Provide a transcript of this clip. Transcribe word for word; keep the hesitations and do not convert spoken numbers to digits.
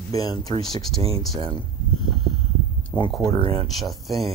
Bend three sixteenths and one quarter inch, I think.